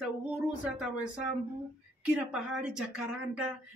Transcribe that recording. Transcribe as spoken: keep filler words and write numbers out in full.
Uhuru, hata Roysambu, kila pahali, Jacaranda.